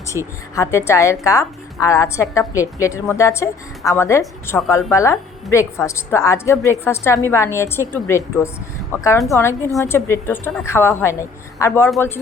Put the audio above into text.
হাতে চায়ের কাপ আর আছে একটা প্লেট, প্লেটের মধ্যে আছে আমাদের সকালবেলার ব্রেকফাস্ট। তো আজকে ব্রেকফাস্টে আমি বানিয়েছি একটু ব্রেড টোস্ট, কারণ কি অনেক দিন হয়েছে ব্রেড টোস্টটা না খাওয়া হয় নাই। আর বর বলছিল।